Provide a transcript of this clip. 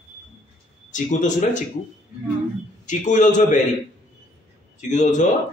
चीकू तो सुना, chikoo? Chikoo is also berry. Chikoo is also.